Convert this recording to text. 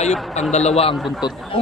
Hayop ang dalawa ang buntot.